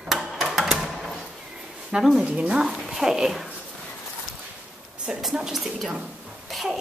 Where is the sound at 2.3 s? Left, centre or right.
Centre.